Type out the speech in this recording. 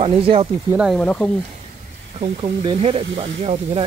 Bạn ấy gieo từ phía này mà nó không đến hết ấy, thì bạn gieo từ phía này.